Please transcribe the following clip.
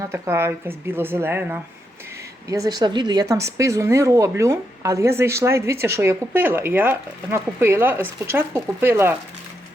Така якась біло-зелена. Я зайшла в Lidl, я там спизу не роблю, але я зайшла і дивіться, що я купила. Я накупила, спочатку купила.